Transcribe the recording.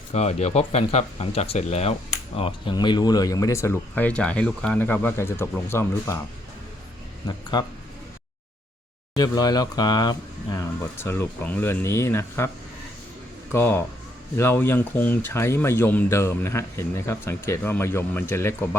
ก็เดี๋ยวพบกันครับหลังจากเสร็จแล้วอ๋อยังไม่รู้เลยยังไม่ได้สรุปค่าใช้จ่ายให้ลูกค้านะครับ ว่าแกจะตกลงซ่อมหรือเปล่า นะครับ เรียบร้อยแล้วครับบทสรุปของเรือนนี้นะครับ ก็เรายังคงใช้มะยมเดิมนะฮะเห็นไหมครับ สังเกตว่ามะยมมันจะเล็กกว่า